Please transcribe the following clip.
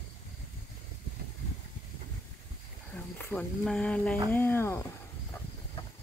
ลมฝนมาแล้ว